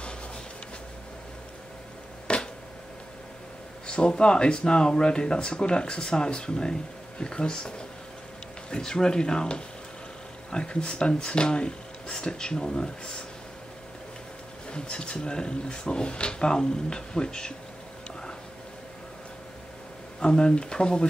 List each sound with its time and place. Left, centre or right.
2.3 s a sound: left
3.8 s speech: left
14.7 s speech: left
20.2 s speech: centre